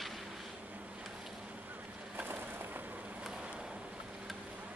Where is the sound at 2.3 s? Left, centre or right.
Right.